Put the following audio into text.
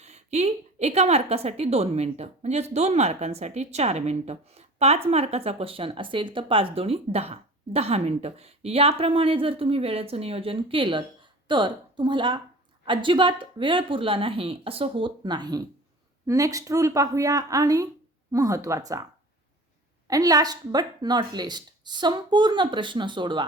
की एका मार्कासाठी 2 मिनटं, म्हणजेच 2 मार्कांसाठी 4 मिनटं. 5 मार्काचा क्वेश्चन असेल तर पाच दोन्ही 10, 10 मिनटं. याप्रमाणे जर तुम्ही वेळेचं नियोजन केलं तर तुम्हाला अजिबात वेळ पुरला नाही असं होत नाही. नेक्स्ट रूल पाहूया आणि महत्त्वाचा. And last but not least, संपूर्ण प्रश्न सोडवा.